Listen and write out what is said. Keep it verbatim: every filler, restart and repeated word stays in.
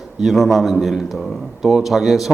일어나는 일들, 또 자기의